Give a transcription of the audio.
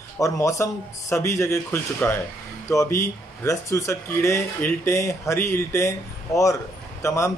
और मौसम सभी जगह खुल चुका है। तो अभी रस चूसक कीड़े, इल्टें, हरी इल्टें और तमाम।